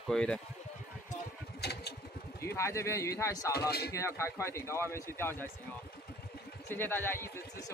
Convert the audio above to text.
龟的。鱼排这边鱼太少了，明天要开快艇到外面去钓才行哦。谢谢大家一直支持。